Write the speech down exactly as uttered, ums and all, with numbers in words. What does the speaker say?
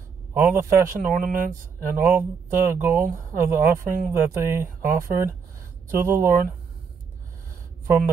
All the fashioned ornaments and all the gold of the offering that they offered to the Lord from the